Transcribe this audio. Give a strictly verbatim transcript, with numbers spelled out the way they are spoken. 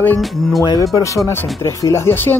Nueve personas en tres filas de asientos.